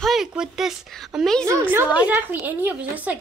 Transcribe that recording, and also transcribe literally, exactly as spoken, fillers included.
Park with this amazing slide. No, Nobody's actually in here, but just like.